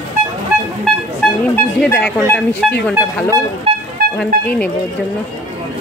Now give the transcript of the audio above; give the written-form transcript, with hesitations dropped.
উনি বুঝে দেয় কোনটা মিষ্টি কোনটা ভালো, ওখান থেকেই নেবো ওর জন্য।